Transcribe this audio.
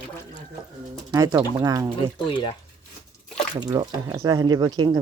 ให้ต่อมบางงาง มัน เลย ตุยละ เรียบร้อยใส่หันเดียวบ่เค็ง.